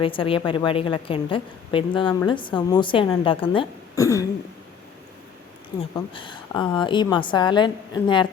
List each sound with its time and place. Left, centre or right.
0.0 s a woman's voice: left
6.1 s a woman's voice: centre